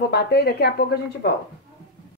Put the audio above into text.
Vou bater e daqui a pouco a gente volta.